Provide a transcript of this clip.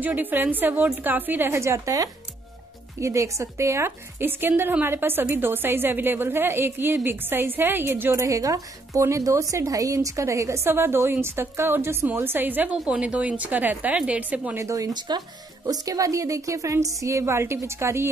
जो डिफरेंस है वो काफी रह जाता है। ये देख सकते हैं आप। इसके अंदर हमारे पास अभी दो साइज अवेलेबल है। एक ये बिग साइज है, ये जो रहेगा 1.75 से 2.5 इंच का रहेगा, 2.25 इंच तक का। और जो स्मॉल साइज है वो 1.75 इंच का रहता है, 1.5 से 1.75 इंच का। उसके बाद ये देखिए फ्रेंड्स, ये बाल्टी पिचकारी।